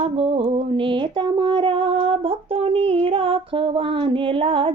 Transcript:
લાગો ને તમારા ભક્તોની રાખવાને લાજ.